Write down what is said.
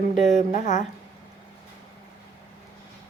เดิมๆนะคะ